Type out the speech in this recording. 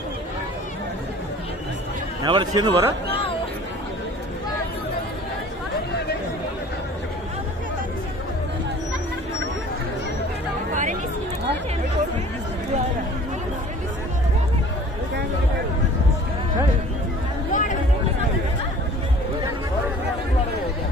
यहाँबाट छिर्नु भयो र?